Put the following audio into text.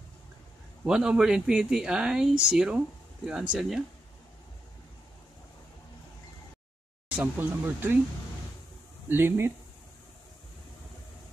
1 over infinity ay 0. Ito yung answer niya. Example number 3. Limit.